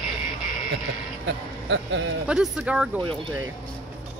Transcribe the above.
What does the gargoyle do?